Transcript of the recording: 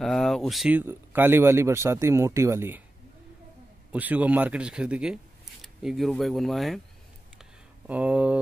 उसी काली वाली बरसाती मोटी वाली, उसी को हम मार्केट से खरीद के ये ग्रो बैग बनवाए हैं। और।